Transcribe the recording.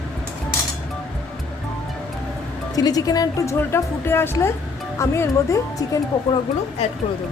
Chilli চিকেনের একটু ঝোলটা ফুটে আসলে আমি এর মধ্যে চিকেন পকোড়াগুলো অ্যাড করে দেবো।